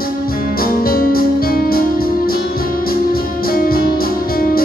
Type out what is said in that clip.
(no speech)